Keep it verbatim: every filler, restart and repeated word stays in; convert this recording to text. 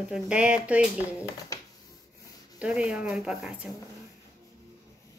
До той линии, которую я вам показывала.